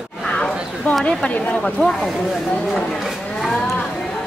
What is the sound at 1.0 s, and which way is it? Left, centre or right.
Speech, left.